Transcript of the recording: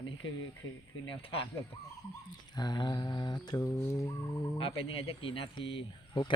นี่คือแนวทางของ สาธุ เป็นยังไงจะกี่นาที